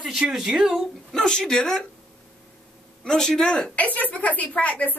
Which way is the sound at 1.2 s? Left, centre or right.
Centre.